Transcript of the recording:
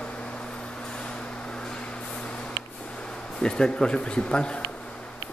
Y este es el closet principal.